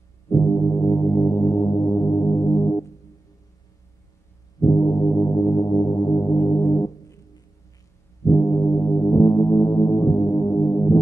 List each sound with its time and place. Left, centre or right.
0.3 s music: left
4.6 s music: left
8.3 s music: left